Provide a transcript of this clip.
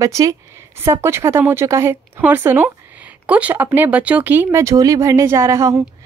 बच्चे, सब कुछ ख़त्म हो चुका है। और सुनो, कुछ अपने बच्चों की मैं झोली भरने जा रहा हूँ।